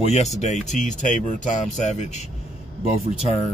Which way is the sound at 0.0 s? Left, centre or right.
Left.